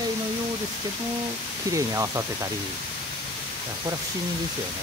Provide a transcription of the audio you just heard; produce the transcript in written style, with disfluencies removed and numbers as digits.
のようですけど、綺麗に合わさってたり、いや、これは不思議ですよね。